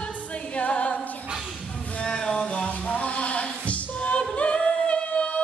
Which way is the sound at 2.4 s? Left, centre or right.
Left.